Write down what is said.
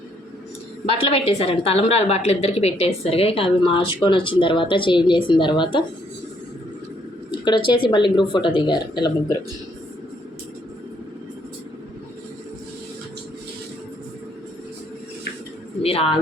బట్టలు పెట్టేశారండి, తలంబ్రాలు బట్టలు ఇద్దరికి పెట్టేస్తారు. ఇక అవి మార్చుకొని వచ్చిన తర్వాత చేంజ్ చేసిన తర్వాత ఇక్కడ వచ్చేసి మళ్ళీ గ్రూప్ ఫోటో దిగారు ఇలా ముగ్గురు. మీరు.